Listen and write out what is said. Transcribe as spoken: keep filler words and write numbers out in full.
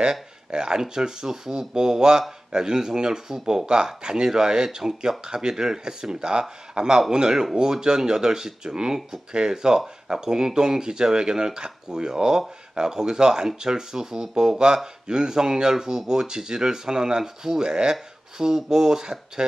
안철수 후보와 윤석열 후보가 단일화에 전격 합의를 했습니다. 아마 오늘 오전 여덟 시쯤 국회에서 공동 기자회견을 갖고요. 거기서 안철수 후보가 윤석열 후보 지지를 선언한 후에 후보 사퇴